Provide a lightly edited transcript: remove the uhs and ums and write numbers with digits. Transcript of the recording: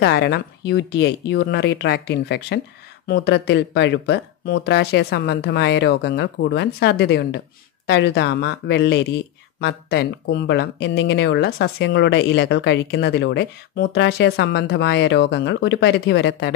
കാരണം UTI, urinary tract infection, മൂത്രത്തിൽ പഴുപ്പ്, മൂത്രാശയ സംബന്ധമായ രോഗങ്ങൾ കൂടുവാൻ സാധ്യതയുണ്ട്. തഴുതാമ, വെള്ളരി, മത്തൻ, കുമ്പളം എന്നിങ്ങനെയുള്ള സസ്യങ്ങളുടെ ഇലകൾ കഴിക്കുന്നതിലൂടെ മൂത്രാശയ സംബന്ധമായ രോഗങ്ങൾ ഒരു പരിധിവരെ.